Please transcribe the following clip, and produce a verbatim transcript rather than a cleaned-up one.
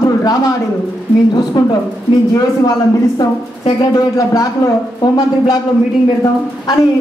Drama ఆడిరు, మేము చూసుకుంటాం, మేము చేసి వాళ్ళని పిలుస్తాం, సెక్రటరియట్ల బ్లాక్లో హోంమంత్రి బ్లాక్లో మీటింగ్ పెడతాం అని.